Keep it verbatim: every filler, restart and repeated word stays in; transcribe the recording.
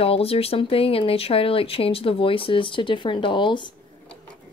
Dolls or something, and they try to like change the voices to different dolls.